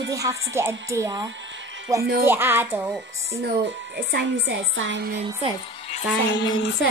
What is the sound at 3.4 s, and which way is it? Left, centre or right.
Speech, right.